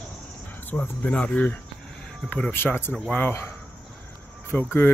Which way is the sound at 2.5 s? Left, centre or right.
Left.